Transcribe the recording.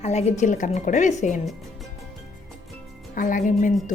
అలాగే జీలకర్రను కూడా వేసేయండి. అలాగే మెంతులు.